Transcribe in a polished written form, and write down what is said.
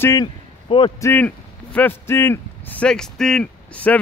13, 14, 15, 16, 17.